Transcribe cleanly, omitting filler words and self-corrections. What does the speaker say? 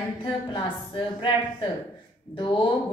Length plus breadth 2۔